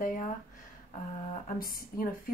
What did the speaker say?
They are. I'm, you know,